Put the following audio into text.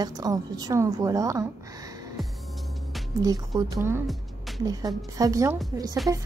En veux-tu, en voilà. Hein. Les crotons, les Fabian, il s'appelle.